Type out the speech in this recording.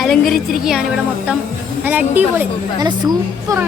അലങ്കരിച്ചിരിക്കുകയാണ് ഇവിടെ മൊത്തം. നല്ല അടിപൊളി, നല്ല സൂപ്പർ.